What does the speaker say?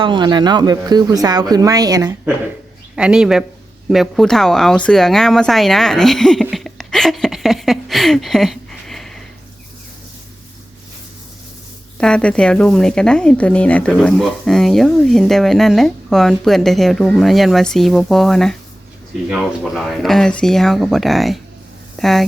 ต้องอันนั้นเนาะ แบบคือผู้สาวขึ้นใหม่อะนะ อันนี้แบบผู้เฒ่าเอาเสื้องามมาใส่นะนี่ ทาแต่แถวลุ่มนี่ก็ได้ ตัวนี้นะ ตัวนี้ โย่ เห็นแต่แบบนั้นแหละ เพราะมันเปื้อนแต่แถวลุ่มนะ ຢ້ານວ່າສີບໍ່ພໍນະ. ສີເຮົາກໍບໍ່ຫຼາຍເນາະ. ສີເຮົາກໍບໍ່ໄດ້ ທາ